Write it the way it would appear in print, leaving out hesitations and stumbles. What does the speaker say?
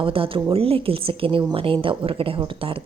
ಯಾವುದಾದ್ರೂ ಒಳ್ಳೆ ಕೆಲಸಕ್ಕೆ ನೀವು ಮನೆಯಿಂದ ಹೊರಗಡೆ ಹೊರಡ್ತಾ ಇರ್ತೀರ.